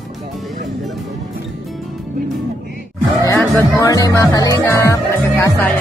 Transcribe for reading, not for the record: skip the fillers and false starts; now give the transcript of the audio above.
Ayan, good morning mga kalingap. Nagkakasaya.